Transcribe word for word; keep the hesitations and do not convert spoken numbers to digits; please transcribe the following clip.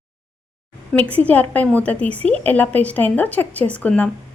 Mixie జార్పై మూత తీసి ఎలా పేస్ట్ అయిందో చెక్ చేసుకుందాం.